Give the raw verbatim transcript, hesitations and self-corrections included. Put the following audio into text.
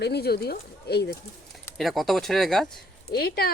যদিও, এই দেখুন। এটা কত বছরের গাছ? এইটা।